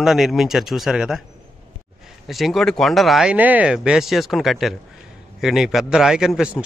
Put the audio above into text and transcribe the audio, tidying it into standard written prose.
నిర్మించారు, చూసారు కదా. నెక్స్ట్ ఇంకోటి కొండ రాయినే బేస్ చేసుకుని కట్టారు. ఇక్కడ నీకు పెద్ద రాయి కనిపిస్తుంది.